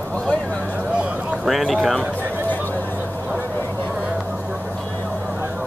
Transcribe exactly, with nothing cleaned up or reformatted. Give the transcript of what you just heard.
Randy, come.